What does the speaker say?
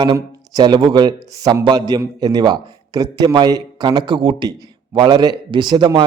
ചെലവുകൾ, സമ്പാദ്യം എന്നിവ കൃത്യമായി കണക്കുകൂട്ടി വളരെ വിശദമായ.